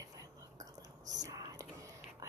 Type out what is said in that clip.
If I look a little sad,